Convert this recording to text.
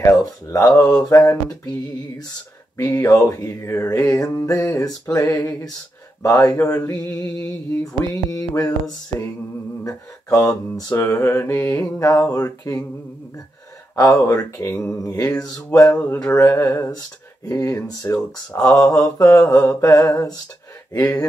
Health, love, and peace be all here in this place. By your leave we will sing concerning our King. Our King is well dressed in silks of the best, in